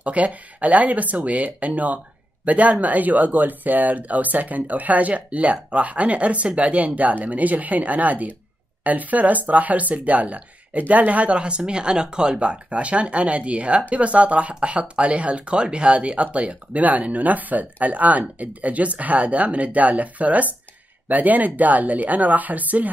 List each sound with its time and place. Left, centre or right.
0.0 s speech: right